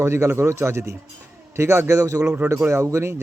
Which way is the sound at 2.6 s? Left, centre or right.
Right.